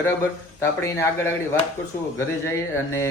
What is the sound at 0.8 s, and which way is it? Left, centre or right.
Speech, centre.